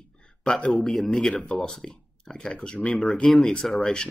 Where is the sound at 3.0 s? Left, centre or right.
Centre.